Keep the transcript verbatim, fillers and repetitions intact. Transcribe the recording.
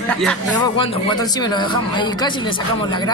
Después cuando Guatón sí me lo dejamos ahí, casi le sacamos la grasa.